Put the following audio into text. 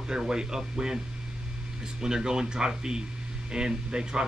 Their way upwind when they're going to try to feed, and they try to